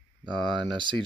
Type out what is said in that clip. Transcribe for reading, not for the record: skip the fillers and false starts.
And a